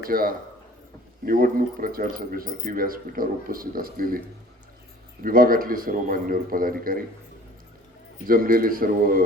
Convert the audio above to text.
निवडणूक प्रचार सभेसाठी व्यासपीठावर उपस्थित असलेले विभागातले सर्व मान्यवर पदाधिकारी, जमलेले सर्व.